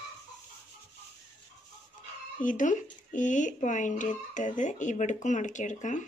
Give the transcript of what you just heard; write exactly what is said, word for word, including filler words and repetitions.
ഇതും ഈ പോയിന്റത്തത് ഇവിടേക്കും മടക്കിയെടുക്കാം.